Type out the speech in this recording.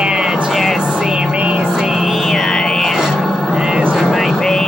H-S-C-M-A-C-E-I-N. As for my